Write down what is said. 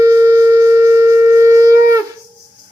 (no speech)